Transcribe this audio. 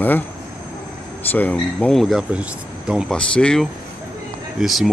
Né? Isso aí é um bom lugar pra gente dar um passeio. Esse